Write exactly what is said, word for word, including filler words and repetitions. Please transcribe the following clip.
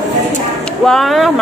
Wah.